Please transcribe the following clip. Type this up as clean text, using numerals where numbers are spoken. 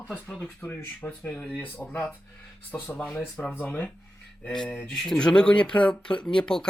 To jest produkt, który już powiedzmy jest od lat stosowany, sprawdzony. 10 Tym, że my go nie pokazaliśmy.